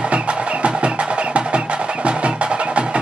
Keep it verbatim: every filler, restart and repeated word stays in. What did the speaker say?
(no speech)